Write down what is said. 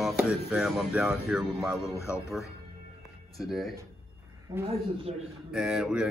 FitFam, I'm down here with my little helper today. And we're gonna